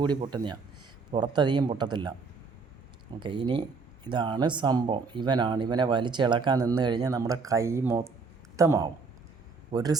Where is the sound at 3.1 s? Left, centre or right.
Centre.